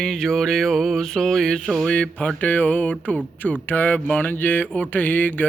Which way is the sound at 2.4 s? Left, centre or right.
Left.